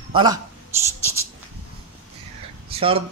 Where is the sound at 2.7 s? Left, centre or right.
Centre.